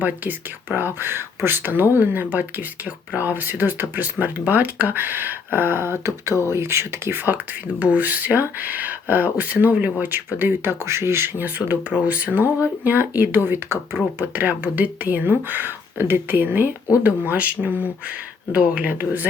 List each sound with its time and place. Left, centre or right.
0.0 s speech: right
0.9 s speech: right
7.8 s speech: right